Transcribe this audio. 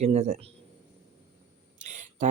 ക്കുന്നത്.